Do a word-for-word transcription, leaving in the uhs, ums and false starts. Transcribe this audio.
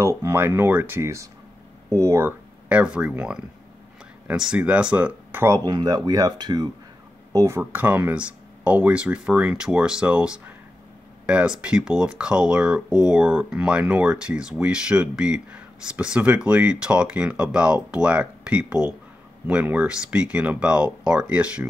Minorities or everyone. And see, that's a problem that we have to overcome, is always referring to ourselves as people of color or minorities. We should be specifically talking about black people when we're speaking about our issues.